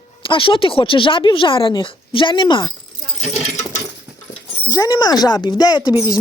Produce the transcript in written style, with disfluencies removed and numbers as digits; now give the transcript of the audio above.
А що ти хочеш? Жабів жарених? Вже нема. Вже нема жабів. Де я тобі візьму?